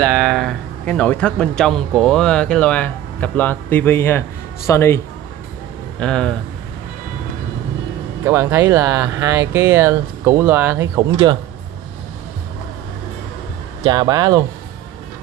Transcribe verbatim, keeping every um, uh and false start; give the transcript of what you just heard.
Là cái nội thất bên trong của cái loa, cặp loa ti vi ha, Sony. À, các bạn thấy là hai cái củ loa thấy khủng chưa, chà bá luôn.